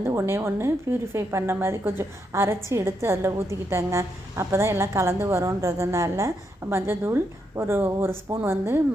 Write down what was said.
ஒன்றே ஒன்று ப்யூரிஃபை பண்ண மாதிரி கொஞ்சம் அரைச்சி எடுத்து அதில் ஊற்றிக்கிட்டேங்க. அப்போ தான் எல்லாம் கலந்து வரும்ன்றதுனால மஞ்சள் தூள் ஒரு ஸ்பூன் வந்து.